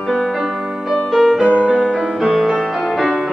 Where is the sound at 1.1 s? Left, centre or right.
Centre.